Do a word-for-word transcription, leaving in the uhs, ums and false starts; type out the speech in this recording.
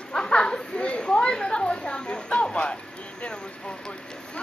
あ、すごい向こうじゃん。もう。言ったお前。手の息子が来いって。